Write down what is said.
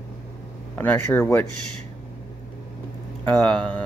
I'm not sure which